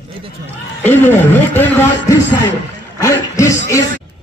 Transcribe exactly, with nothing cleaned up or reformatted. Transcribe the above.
In left hand guard this side, and this is.